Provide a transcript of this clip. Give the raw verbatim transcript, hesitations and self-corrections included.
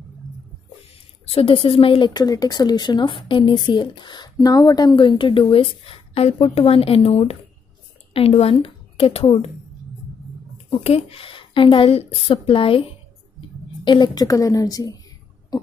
So this is my electrolytic solution of N A C L. Now what I'm going to do is I'll put one anode and one cathode, okay, and I'll supply electrical energy.